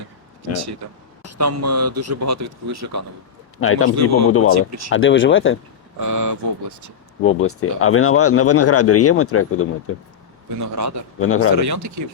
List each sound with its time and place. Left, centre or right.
1.2 s a man's voice: right
3.6 s speech: left
4.5 s a man's voice: right
4.9 s speech: left
6.0 s speech: right
7.3 s speech: left
10.6 s a man's voice: right
11.2 s speech: left
11.5 s speech: right